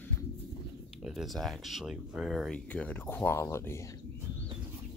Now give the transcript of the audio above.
It is actually very good quality.